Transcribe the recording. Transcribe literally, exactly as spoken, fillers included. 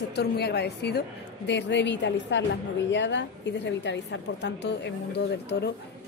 Sector muy agradecido de revitalizar las novilladas y de revitalizar, por tanto, el mundo del toro.